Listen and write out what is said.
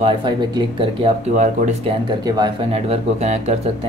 Wifi पे click करके आप QR code scan करके वाईफाई नेटवर्क को कनेक्ट कर सकते हैं।